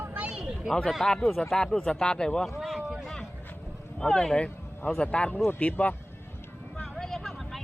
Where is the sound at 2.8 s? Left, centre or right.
Right.